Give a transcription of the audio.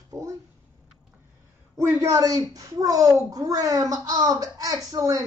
Foley. We've got a Program of Excellence.